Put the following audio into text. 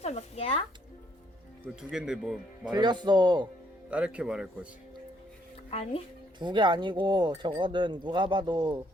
몇 개야? 그 두 개인데 뭐 말하면 틀렸어. 다르게 말할 거지. 아니. 두 개 아니고 저거는 누가 봐도.